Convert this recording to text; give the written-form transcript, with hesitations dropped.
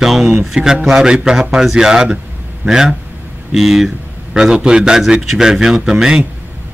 Então fica claro aí pra rapaziada, né? E para as autoridades aí que estiver vendo também.